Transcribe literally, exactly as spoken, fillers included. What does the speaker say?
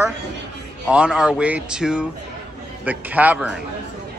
On our way to the cavern.